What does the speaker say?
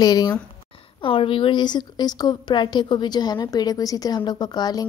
ले रही हूँ। और व्यूअर्स इसको पराठे को भी जो है ना पेड़े को इसी तरह हम लोग पका लेंगे।